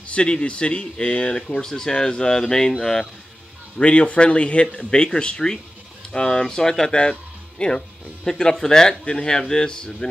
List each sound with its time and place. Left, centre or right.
0.1 s speech: left; by 3.1 s centre
3.7 s speech: left; by 7.0 s centre
7.0 s music: left
8.2 s speech: centre